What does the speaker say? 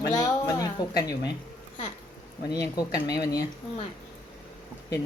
วันนี้คบกันอยู่ไหม ค่ะ วันนี้ยังคบกันไหมวันนี้ ไม่ เห็น